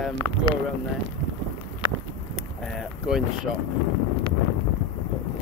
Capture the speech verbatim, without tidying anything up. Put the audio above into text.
Um, go around there, uh, go in the shop.